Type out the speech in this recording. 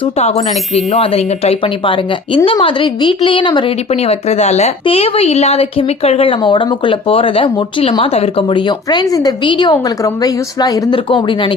Suit ஆகும்னு நினைக்கிறீங்களோ அதை நீங்க ட்ரை பண்ணி பாருங்க. இந்த மாதிரி வீட்லயே நம்ம ரெடி பண்ணி வைக்கிறதால தேவையில்லாத கெமிக்கல்கள் நம்ம உடம்புக்குள்ள போறத முற்றிலுமா தவிர்க்க முடியும். ஃப்ரெண்ட்ஸ், இந்த வீடியோ உங்களுக்கு ரொம்ப யூஸ்ஃபுல்லா இருந்திருக்கும் அப்படின்னு.